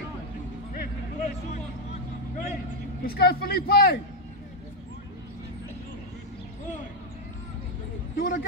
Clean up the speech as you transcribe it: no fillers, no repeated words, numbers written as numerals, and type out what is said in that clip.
Let's go, Felipe! Do it again.